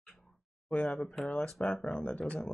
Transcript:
We have a parallax background that doesn't